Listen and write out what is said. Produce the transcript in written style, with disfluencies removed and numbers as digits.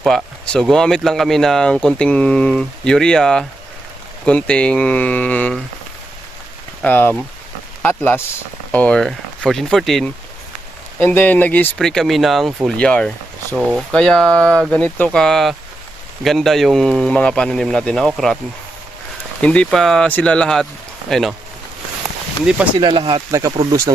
So gumamit lang kami ng kunting urea, kunting Atlas or 1414, and then nag-spray kami ng foliar. So kaya ganito ka ganda yung mga pananim natin na okra. Hindi pa sila lahat, ayun o, hindi pa sila lahat nakaproduce ng